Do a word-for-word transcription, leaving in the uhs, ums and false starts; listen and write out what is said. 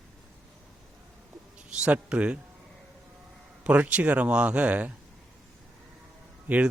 சற்று புரட்சிகரமாக. எழு.